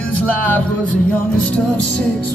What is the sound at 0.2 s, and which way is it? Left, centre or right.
Music, left.